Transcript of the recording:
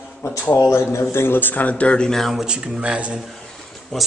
My toilet and everything looks kind of dirty now, which you can imagine. Once